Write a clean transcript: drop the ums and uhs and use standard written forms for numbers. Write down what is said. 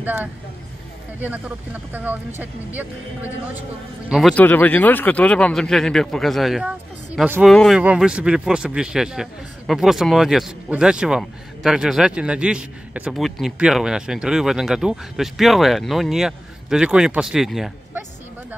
Да, Лена Коробкина показала замечательный бег в одиночку. Но вы тоже в одиночку, тоже вам замечательный бег показали. Да, спасибо. На свой уровень вам выступили просто блестяще. Да, спасибо. Вы просто молодец. Удачи вам. Так держать. И надеюсь, это будет не первое наше интервью в этом году. То есть первое, но не далеко не последнее. Спасибо, да.